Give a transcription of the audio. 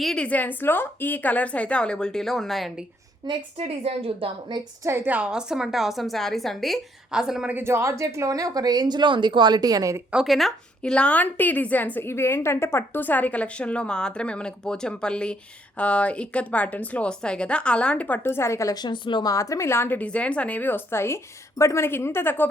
ఈ డిజైన్స్లో ఈ కలర్స్ అయితే అవైలబిలిటీలో ఉన్నాయండి. నెక్స్ట్ డిజైన్ చూద్దాము. నెక్స్ట్ అయితే ఆసమ్ అంటే ఆసమ్ శారీస్ అండి. అసలు మనకి జార్జెట్లోనే ఒక రేంజ్లో ఉంది క్వాలిటీ అనేది, ఓకేనా? ఇలాంటి డిజైన్స్ ఇవి ఏంటంటే పట్టు శారీ కలెక్షన్లో మాత్రమే మనకు పోచంపల్లి, ఇక్కత్ ప్యాటర్న్స్లో వస్తాయి కదా, అలాంటి పట్టు శారీ కలెక్షన్స్లో మాత్రమే ఇలాంటి డిజైన్స్ అనేవి వస్తాయి. బట్ మనకి ఇంత తక్కువ.